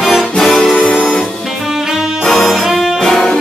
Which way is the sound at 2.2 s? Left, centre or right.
Centre.